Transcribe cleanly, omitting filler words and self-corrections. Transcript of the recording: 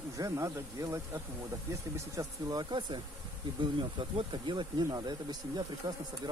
Уже надо делать отводок. Если бы сейчас цвела акация и был мед, то отводка делать не надо. Это бы семья прекрасно собирала.